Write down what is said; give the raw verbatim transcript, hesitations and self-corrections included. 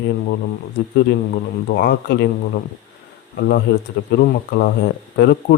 மூலம், திக்ரின் மூலம், துஆக்களின் மூலம் அல்லாஹ் இடத்தில் பெரும் மக்களாக பெறக்கூடிய.